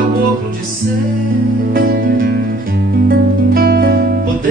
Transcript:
Caboclo de ser.